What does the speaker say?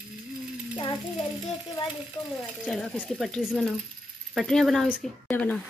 यहाँ से जलती है, इसके बाद इसको। चलो अब इसकी पटरीज बनाओ, पटरियाँ बनाओ, इसकी बनाओ।